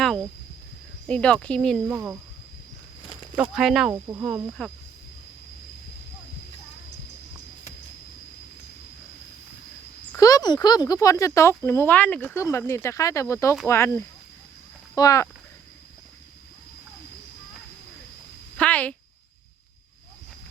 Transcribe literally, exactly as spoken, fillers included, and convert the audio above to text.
น่า นี่ดอกขี้มินหมอ ดอกไข่เน่าผู้หอมค่ะ คึมคึมคือพ้นจะตกนี่เมื่อวานนี่ก็คึมแบบนี้แต่ค่ายแต่บ่ตกวัน เพราะว่า ไผ่